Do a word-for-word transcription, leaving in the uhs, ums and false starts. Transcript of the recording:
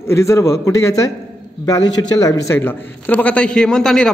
Reserve कुठे घ्यायचा आहे? बॅलन्स शीटच्या लायबिलिटी साईडला. तर बघा, आता हेमंत आणि.